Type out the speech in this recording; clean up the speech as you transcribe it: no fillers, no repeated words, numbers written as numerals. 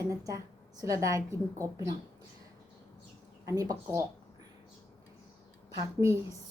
นะจ๊ะสุรดากินกบพี่น้อง อันนี้ประกอบ ผักมี